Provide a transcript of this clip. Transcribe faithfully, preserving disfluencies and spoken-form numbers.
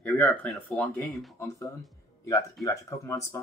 Here we are playing a full-on game on the phone. You got the, you got your Pokemon spawn.